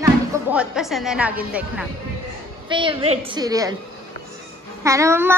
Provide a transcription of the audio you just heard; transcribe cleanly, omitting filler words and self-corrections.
नानी को बहुत पसंद है नागिन देखना, फेवरेट सीरियल है ना मम्मा?